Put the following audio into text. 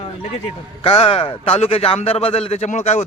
लगेच येतात. का तालुक्याचे आमदार बदलले त्याच्यामुळे काय होतं?